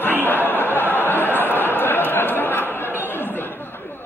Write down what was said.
Amazing.